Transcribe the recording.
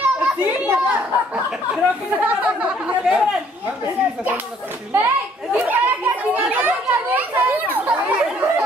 Sí, pues ya. Creo que ¡Ey! ¡Y para castigar no tenga dulces!